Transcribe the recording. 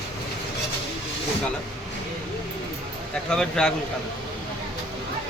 Colour, একটা হবে dragon colour.